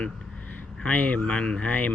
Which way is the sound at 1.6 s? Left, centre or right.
Left.